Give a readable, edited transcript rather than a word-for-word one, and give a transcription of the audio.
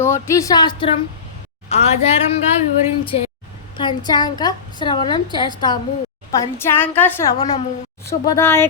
జ్యోతిశాస్త్రం ఆధారంగా వివరించే పంచాంగ శ్రవణం చేస్తాము. పంచాంగ శ్రవణము శుభదాయక.